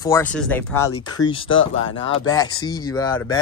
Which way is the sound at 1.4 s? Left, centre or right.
Left.